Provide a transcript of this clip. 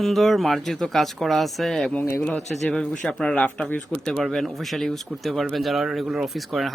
সুন্দর মার্জিত কাজ করা আছে এবং এগুলো হচ্ছে যেভাবে খুশি আপনারা rough tough use করতে পারবেন, অফিসিয়ালি ইউজ করতে পারবেন, যারা রেগুলার অফিস করেন।